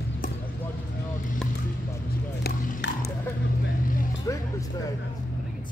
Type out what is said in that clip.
I was watching Alex speak by mistake. Big mistake.